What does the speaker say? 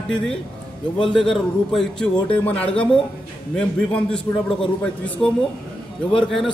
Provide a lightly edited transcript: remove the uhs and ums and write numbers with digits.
ఇది ఎవరి దగ్గర రూపాయి ఇచ్చి ఓటేయమని అడగము. మేము బీఫామ్ తీసుకున్నప్పుడు ఒక రూపాయి తీసుకోము. ఎవరికైనా.